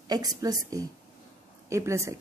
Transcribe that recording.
X plus a, a plus x.